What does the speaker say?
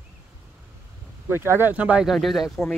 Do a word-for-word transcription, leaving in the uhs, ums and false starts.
Which I got somebody gonna do that for me.